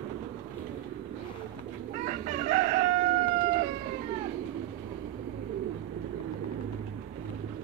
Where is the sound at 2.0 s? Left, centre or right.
Right.